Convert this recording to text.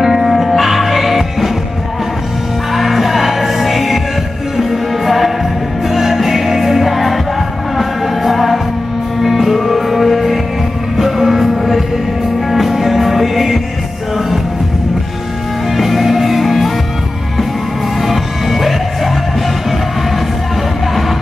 I can't do that. I try to see the good in life, the good things in life I find alive. Blow away, blow away. Can I leave this summer? Well, I try to.